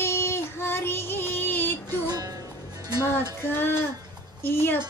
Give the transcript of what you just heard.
Hari itu, maka ia.